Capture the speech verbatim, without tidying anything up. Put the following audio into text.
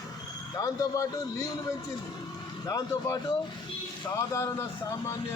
దాంతోపాటు లీవులు పెంచింది. దాంతోపాటు సాధారణ సామాన్య.